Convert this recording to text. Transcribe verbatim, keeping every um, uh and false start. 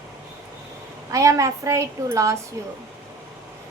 I am afraid to lose you.